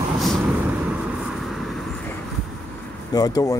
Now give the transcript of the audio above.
No, I don't want.